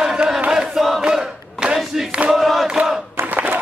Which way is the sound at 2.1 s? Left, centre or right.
Centre.